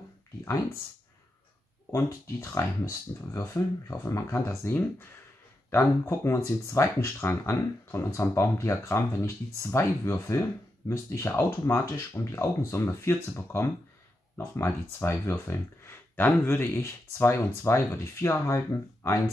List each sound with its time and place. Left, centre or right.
1.9 s speech: left